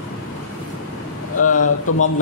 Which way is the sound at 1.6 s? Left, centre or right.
Left.